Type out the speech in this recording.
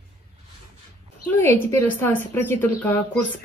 Ну и теперь осталось пройти только курс.